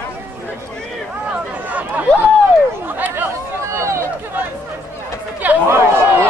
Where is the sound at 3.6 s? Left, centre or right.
Right.